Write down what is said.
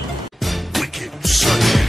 Wicked Sonic.